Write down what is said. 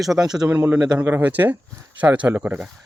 শতাংশ জমির মূল্য নির্ধারণ করা হয়েছে 6.5 লক্ষ টাকা।